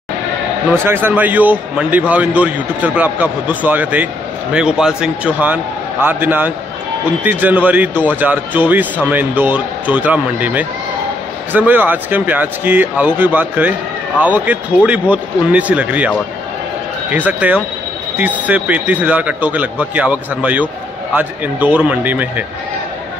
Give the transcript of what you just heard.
नमस्कार किसान भाइयों, मंडी भाव इंदौर यूट्यूब चैनल पर आपका बहुत बहुत स्वागत है। मैं गोपाल सिंह चौहान। आज दिनांक 29 जनवरी 2024 हमें इंदौर चोइथराम मंडी में। किसान भाइयों, आज के हम प्याज की आवक की बात करें, आवक थोड़ी बहुत 19 ही लग रही है आवक, कह सकते हैं हम 30 से 35 हज़ार कट्टों के लगभग की आवक किसान भाइयों आज इंदौर मंडी में है।